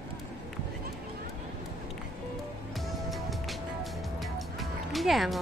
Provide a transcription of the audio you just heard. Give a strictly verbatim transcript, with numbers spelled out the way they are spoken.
Andiamo.